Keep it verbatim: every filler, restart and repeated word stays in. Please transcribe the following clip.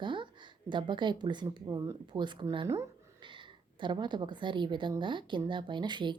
దబ్బకాయ పులుసును పోసుకున్నాను. తర్వాత ఒకసారి ఈ విధంగా కింద పైన షేక్.